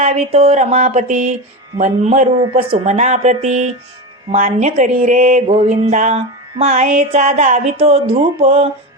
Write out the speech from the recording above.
लावितो रमापती, मन्मरूप सुमनाप्रती मान्य करी रे गोविंदा. मायेचा दावितो धूप.